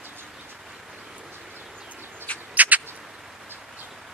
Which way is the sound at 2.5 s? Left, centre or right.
Right.